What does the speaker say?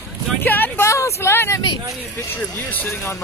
Cotton balls flying at me. I need a picture of you sitting on.